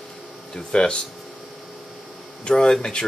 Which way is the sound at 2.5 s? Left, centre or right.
Left.